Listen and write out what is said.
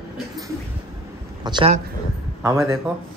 अच्छा हमें देखो।